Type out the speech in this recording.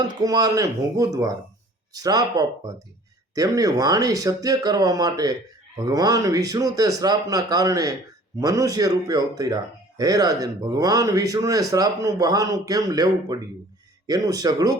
કુમારને ભૃગુ દ્વારા શ્રાપ આપવાથી તેમની વાણી સત્ય કરવા માટે ભગવાન વિષ્ણુ તે શ્રાપના કારણે મનુષ્ય રૂપે અવતર્યા. હે રાજન, ભગવાન વિષ્ણુને શ્રાપનું બહાનું કેમ લેવું પડ્યું એનું સઘળું.